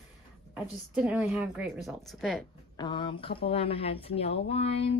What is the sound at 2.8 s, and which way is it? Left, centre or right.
Speech, centre.